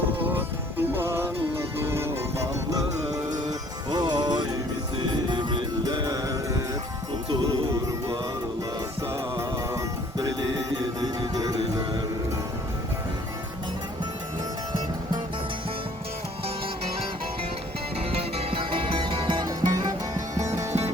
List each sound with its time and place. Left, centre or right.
0.2 s music: right
3.8 s music: right
7.4 s music: right
18.6 s music: right
19.5 s music: right